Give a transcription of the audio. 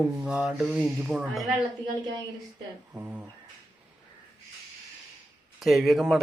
മുങ്ങാണ്ട് നീന്തി പോണുണ്ടോ? വെള്ളത്തിൽ കളിക്കാൻ ഭയങ്കര ഇഷ്ടമാണ്. ചെവിയൊക്കെ.